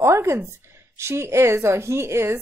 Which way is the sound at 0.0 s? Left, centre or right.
Right.